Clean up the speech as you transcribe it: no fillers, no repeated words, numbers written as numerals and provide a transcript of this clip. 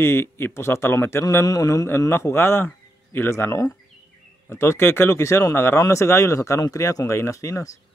Y pues hasta lo metieron en una jugada y les ganó. Entonces, ¿qué es lo que hicieron? Agarraron ese gallo y le sacaron cría con gallinas finas.